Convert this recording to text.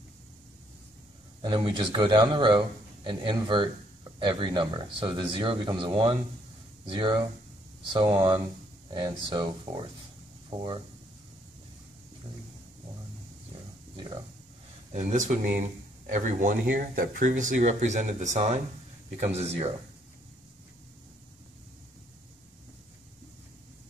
And then we just go down the row and invert every number. So the 0 becomes a 1, 0, so on and so forth. 4, 3, 1, 0, 0. And this would mean every 1 here that previously represented the sign becomes a 0.